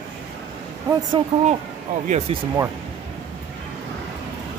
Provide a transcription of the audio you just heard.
Oh, it's so cool. Oh, we gotta see some more.